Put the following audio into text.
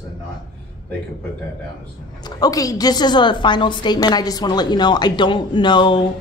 Than not, they could put that down as an employee. Okay, just as a final statement, I just want to let you know, I don't know.